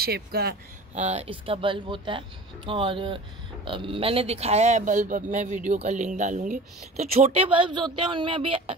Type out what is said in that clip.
Shape का इसका bulb होता है और मैंने दिखाया है बल्ब, अब मैं वीडियो का लिंक डालूंगी। तो छोटे बल्ब्स होते हैं उनमें अभी।